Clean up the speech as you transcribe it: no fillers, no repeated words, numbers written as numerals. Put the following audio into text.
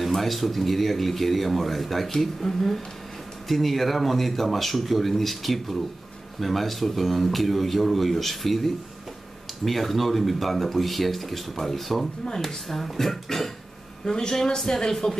Μαέστρο την κυρία Γλυκερία Μωραητάκη, την Ιερά Μονή Ταμασού και Ορεινής Κύπρου με μαέστρο τον κύριο Γιώργο Ιωσηφίδη, μία γνώριμη μπάντα που είχε έρθει και στο παρελθόν. Μάλιστα. Νομίζω είμαστε αδελφοποιημένοι.